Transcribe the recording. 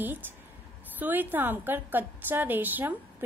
सुई थामकर कच्चा रेशम।